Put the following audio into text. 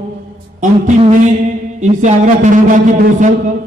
अंतिम में इनसे आग्रह करूंगा कि दो शब्द।